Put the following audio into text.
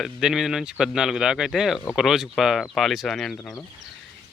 18 నుంచి 14 దాకా అయితే ఒక రోజుకు పాలిస్తుంది అని అంటున్నాడు.